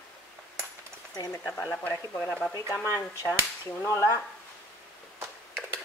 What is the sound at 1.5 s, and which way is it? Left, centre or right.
Speech, left.